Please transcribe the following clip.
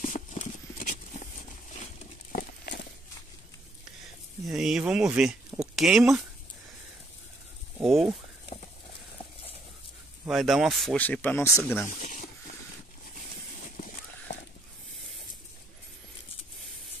E aí vamos ver, ou queima ou vai dar uma força aí para nossa grama.